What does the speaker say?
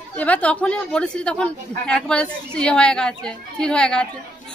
এবার তখনই পরিস্থিতি তখন একবারে ইয়ে হয়ে গেছে, স্থির হয়ে গেছে।